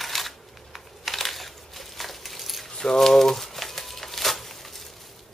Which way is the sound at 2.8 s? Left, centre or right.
Centre.